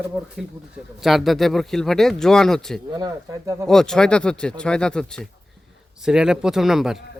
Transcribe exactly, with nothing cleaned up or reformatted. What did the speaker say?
তারপর খিল ফুটেছে। চার দাঁতের পর খিল ফাটে জোয়ান হচ্ছে। না না, চার দাঁত। ও, ছয় দাঁত হচ্ছে, ছয় দাঁত হচ্ছে। সিরিয়ালের প্রথম নাম্বার।